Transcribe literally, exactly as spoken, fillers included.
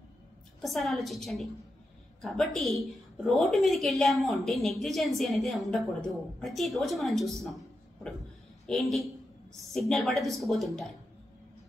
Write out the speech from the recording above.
ఒకసారి ఆలోచించండి. కాబట్టి రోడ్డు మీదకి వెళ్ళాము అంటే నెగ్లిజెన్సీ అనేది ఉండకూడదు. ప్రతిరోజు మనం చూస్తున్నాం. ఇప్పుడు ఏంటి, సిగ్నల్ పడ్డ దూసుకుపోతుంటారు.